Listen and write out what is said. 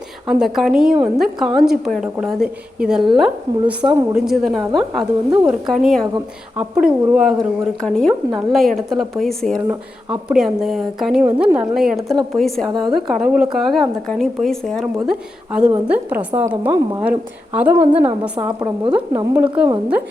அந்த கனியும் வந்து காஞ்சி போயிடக்கூடாது. இதெல்லாம் முழுசாக முடிஞ்சதுனா தான் அது வந்து ஒரு கனியாகும். அப்படி உருவாகிற ஒரு கனியும் நல்ல இடத்துல போய் சேரணும். அப்படி அந்த கனி வந்து நல்ல இடத்துல போய் அதாவது கடவுளுக்காக அந்த கனி போய் சேரும்போது அது வந்து பிரசாதமாக மாறும். அதை வந்து நம்ம சாப்பிடும்போது நம்மளுக்கும் வந்து.